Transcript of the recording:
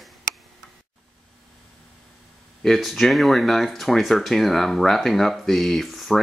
It's January 9th, 2013, and I'm wrapping up the